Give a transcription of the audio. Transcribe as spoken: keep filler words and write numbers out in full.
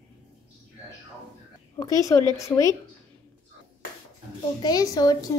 Okay, so let's wait. Okay, so it's